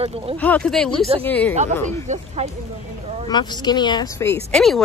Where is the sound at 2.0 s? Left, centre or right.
Centre.